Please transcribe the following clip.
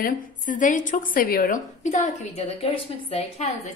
Sizleri çok seviyorum. Bir dahaki videoda görüşmek üzere. Kendinize